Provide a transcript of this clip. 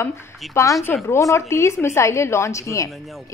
500 drone और 30 मिसाइलें launch की हैं।